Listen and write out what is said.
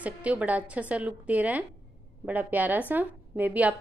सकते हो, बड़ा अच्छा सा लुक दे रहा है, बड़ा प्यारा सा। मैं भी आप।